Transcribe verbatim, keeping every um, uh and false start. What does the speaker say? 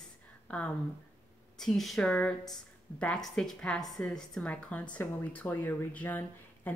um, t-shirts, backstage passes to my concert when we tour your region, and